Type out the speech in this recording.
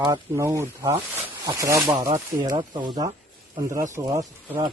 8, 9, 10, 11, 12, 13, 14, 15, 16, 17.